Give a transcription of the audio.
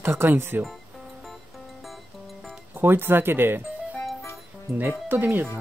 高いんですよ。こいつだけで、ネットで見ると。